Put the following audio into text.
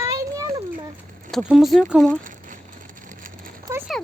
Oynayalım mı? Topumuz yok ama. Koşalım.